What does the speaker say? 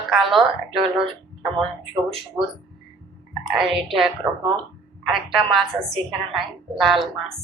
কালো, এটা হলো কেমন সবুজ সবুজ, আর এটা একরকম। আরেকটা মাছ আছে এখানে নাই, লাল মাছ।